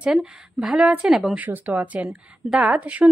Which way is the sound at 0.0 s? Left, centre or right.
Centre.